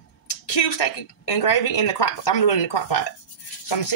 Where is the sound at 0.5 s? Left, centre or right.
Left.